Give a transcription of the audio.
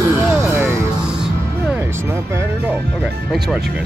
Nice. Nice. Not bad at all. Okay, thanks for watching, guys.